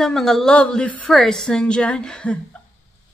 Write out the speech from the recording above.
Mga lovely person dyan.